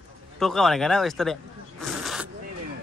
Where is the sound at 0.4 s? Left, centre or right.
Centre.